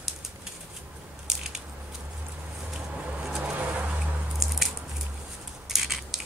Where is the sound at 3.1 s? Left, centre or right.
Centre.